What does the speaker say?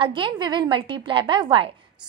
Again we will multiply by y.